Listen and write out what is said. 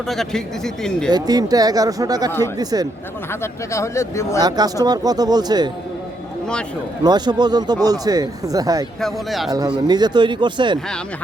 টাকা ঠিক দিছি তিনটে। এই তিনটা 1100 টাকা ঠিক দিছেন। এখন 1000 টাকা হলে দেবো। আর কাস্টমার কত বলছে? 900। 900 পর্যন্ত বলছে। যাই বলে। আলহামদুলিল্লাহ। নিজে তৈরি করছেন? হ্যাঁ, আমি।